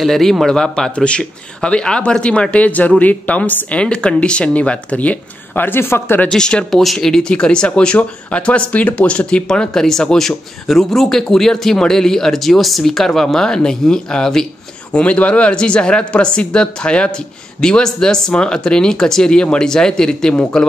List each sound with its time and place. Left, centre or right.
0.0 s a man's voice: centre; by 5.1 s left
5.6 s speech: left
6.3 s speech: centre
14.9 s a man's voice: left